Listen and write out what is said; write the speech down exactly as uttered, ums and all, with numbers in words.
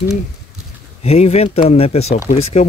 Reinventando, né, pessoal? Por isso que eu